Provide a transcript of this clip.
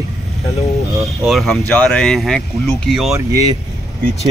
Hello. और हम जा रहे हैं कुल्लू की ओर। ये पीछे।